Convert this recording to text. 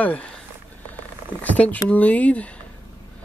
Extension lead.